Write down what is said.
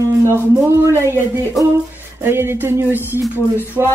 normaux, là il y a des hauts, il y a des tenues aussi pour le soir.